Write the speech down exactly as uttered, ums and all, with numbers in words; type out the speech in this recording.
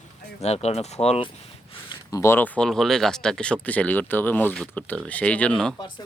যার কারণে ফল বড় ফল হলে গাছটাকে শক্তিশালী করতে হবে, মজবুত করতে হবে। সেই জন্য।